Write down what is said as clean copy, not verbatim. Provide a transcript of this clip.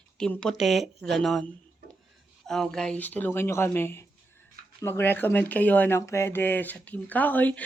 Team Puti, ganon. Oh guys, tulungan nyo kami. Mag-recommend kayo ng pwede sa Team Kahoy.